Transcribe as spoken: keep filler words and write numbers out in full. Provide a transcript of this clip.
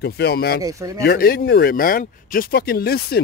Film, man. Okay, so let me ask You're you- ignorant, man. Just fucking listen.